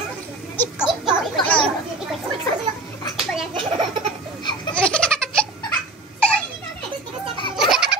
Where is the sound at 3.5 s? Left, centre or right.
Centre.